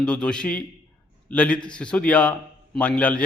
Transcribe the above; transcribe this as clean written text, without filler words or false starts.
Joshi, Lalit Sisodia, Mangilal.